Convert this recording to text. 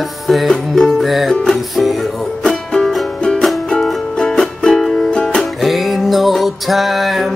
Thing that we feel. Ain't no time.